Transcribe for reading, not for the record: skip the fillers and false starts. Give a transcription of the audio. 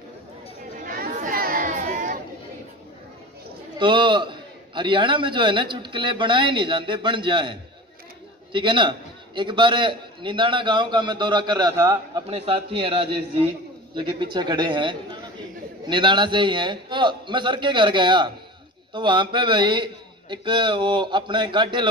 तो हरियाणा में जो है ना, चुटकुले बनाए नहीं जाते, बन जाए, ठीक है ना। एक बार निंदाना गांव का मैं दौरा कर रहा था, अपने साथी हैं राजेश जी जो कि पीछे खड़े हैं, निदाना से ही हैं। तो मैं सर के घर गया तो वहां पे भाई एक वो अपने गाड्डे।